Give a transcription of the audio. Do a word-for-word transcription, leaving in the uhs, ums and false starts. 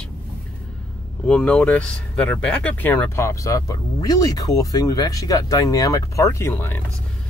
We'll notice that our backup camera pops up, but really cool thing, we've actually got dynamic parking lines.